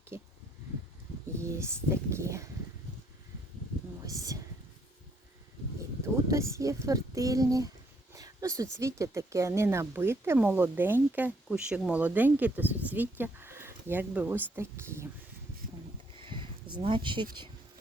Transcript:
Є такі. Ось. І тут ось є фертильні. Ну, суцвіття таке не набите, молоденьке, кущик молоденький, то суцвіття якби ось такі. Значить,